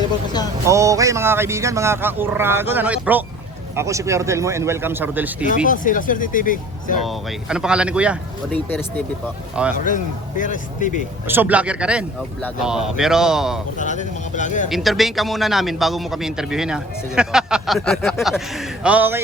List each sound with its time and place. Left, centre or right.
0.7 s speech: centre
5.6 s speech: left
7.0 s a man's voice: centre
9.7 s speech: left
11.3 s a man's voice: centre
13.7 s speech: left
14.7 s a man's voice: centre